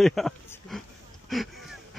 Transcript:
Ja.